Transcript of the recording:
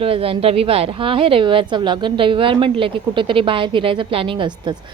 आणि रविवार हा आहे, रविवारचा व्लॉग. आणि रविवार म्हटलं की कुठेतरी बाहेर फिरायचं प्लॅनिंग असतंच.